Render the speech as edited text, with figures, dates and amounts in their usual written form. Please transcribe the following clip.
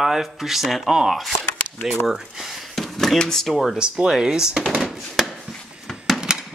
5% off. They were in-store displays.